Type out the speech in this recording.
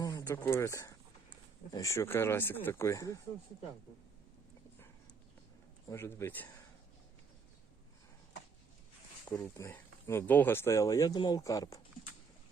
Ну, такой вот. Еще карасик такой. Может быть. Крупный. Ну, долго стояло. Я думал, карп.